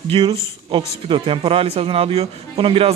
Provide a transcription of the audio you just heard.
Gyrus occipitotemporalis adını alıyor. Bunun biraz